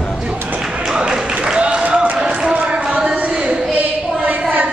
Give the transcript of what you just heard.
Score, 8.7.